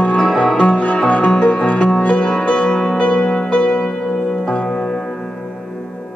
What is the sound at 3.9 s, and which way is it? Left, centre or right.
Music, centre.